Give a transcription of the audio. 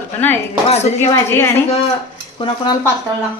ना एक सुकी भाजी आणि कुणा कुणाला पातळ लागतं.